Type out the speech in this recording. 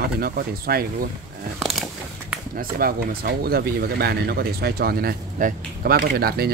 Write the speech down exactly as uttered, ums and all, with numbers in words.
Thì nó có thể xoay được luôn. Đấy. Nó sẽ bao gồm là sáu hũ gia vị và cái bàn này nó có thể xoay tròn như này. Đây, các bác có thể đặt lên.